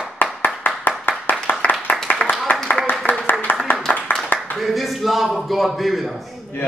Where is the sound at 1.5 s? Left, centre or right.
Left.